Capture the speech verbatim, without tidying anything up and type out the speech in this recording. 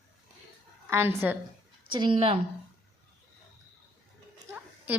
Answer. சரிங்களா? இது.